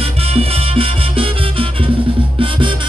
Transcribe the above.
(no speech)